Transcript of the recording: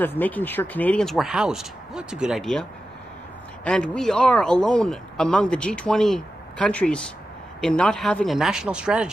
Of making sure Canadians were housed. Well, that's a good idea. And we are alone among the G20 countries in not having a national strategy.